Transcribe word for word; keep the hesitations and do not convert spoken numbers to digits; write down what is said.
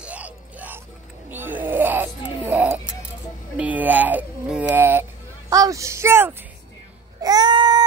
Oh, shoot! Yeah!